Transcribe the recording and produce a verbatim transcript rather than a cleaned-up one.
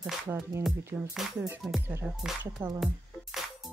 Arkadaşlar, yeni videomuzda görüşmek üzere. Hoşça kalın.